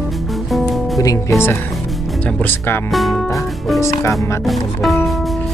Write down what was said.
Kuning biasa, campur sekam mentah, boleh sekam matang pun boleh.